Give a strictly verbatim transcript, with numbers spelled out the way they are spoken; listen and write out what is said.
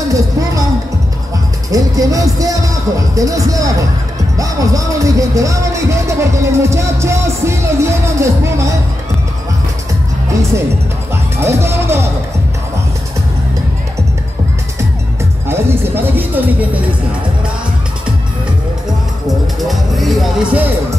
De espuma. El que no esté abajo, el que no esté abajo. Vamos, vamos, mi gente, vamos, mi gente, porque los muchachos sí los llenan de espuma, ¿eh? Dice, a ver, todo el mundo abajo. A ver, dice, parejitos, mi gente, dice. Poco arriba, dice.